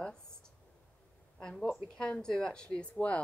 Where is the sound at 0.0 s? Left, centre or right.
Centre.